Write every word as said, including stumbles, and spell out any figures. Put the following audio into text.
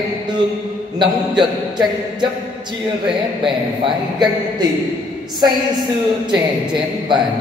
Tương, nóng giận, tranh chấp, chia rẽ bè phái, ganh tị, say sưa, chè chén và.